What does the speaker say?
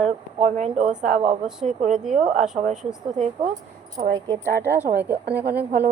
Comment ও sub অবশ্যই করে দিও। আর সবাই সুস্থ থেকো। সবাইকে টাটা, সবাইকে অনেক অনেক ভালো।